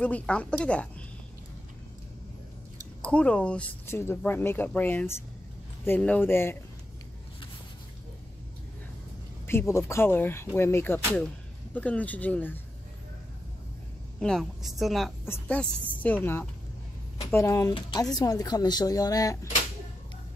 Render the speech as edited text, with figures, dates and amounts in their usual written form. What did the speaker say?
Really, look at that. Kudos to the makeup brands that know that people of color wear makeup too. Look at Neutrogena. No, still not. That's still not. But I just wanted to come and show y'all that.